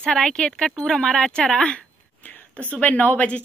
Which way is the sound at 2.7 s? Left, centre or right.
Left.